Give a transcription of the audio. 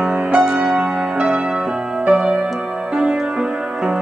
(no speech)